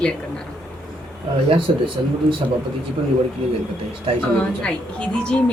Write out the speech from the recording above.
Clear करणार आहोत. या सदस्यांमधून सभापतीची पण निवड केली जाईल का ते स्थायी समितीच्या? नाही, ही जी.